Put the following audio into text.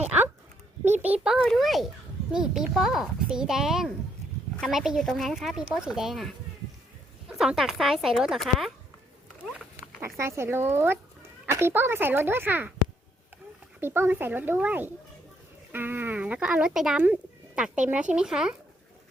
เอ้า มีปีโป้ด้วย นี่ปีโป้สีแดง ทำไมไปอยู่ตรงนั้นคะปีโป้สีแดงอ่ะ สองตักทรายใส่รถเหรอคะ ตักทรายใส่รถ เอาปีโป้มาใส่รถด้วยค่ะ ปีโป้มาใส่รถด้วย แล้วก็เอารถไปดั้มตักเต็มแล้วใช่ไหมคะ